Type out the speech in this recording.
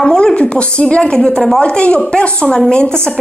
Il più possibile, anche 2 o 3 volte. Io personalmente, sapete